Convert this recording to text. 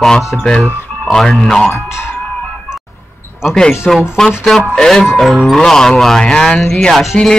Possible or not. Okay, so first up is Loralei, and yeah, she